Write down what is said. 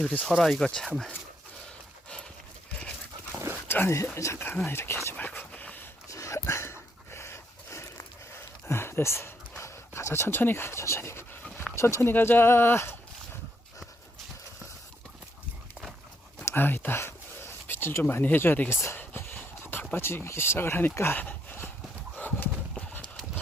우리 설아 이거 참. 아니, 잠깐 이렇게 하지 말고. 아, 됐어. 가자, 천천히 가, 천천히 가. 천천히 가자. 아, 이따 빗질 좀 많이 해줘야 되겠어. 털 빠지기 시작을 하니까.